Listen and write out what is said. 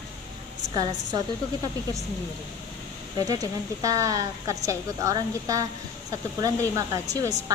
Segala sesuatu itu kita pikir sendiri. Beda dengan kita kerja ikut orang, kita satu bulan terima gaji wes.